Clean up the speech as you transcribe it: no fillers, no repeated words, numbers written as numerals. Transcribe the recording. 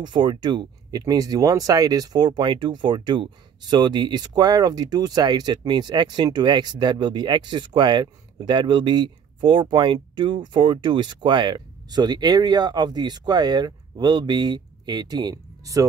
4.242. It means the one side is 4.242. So the square of the two sides, it means x into x, that will be x square, that will be 4.242 square. So the area of the square will be 18. So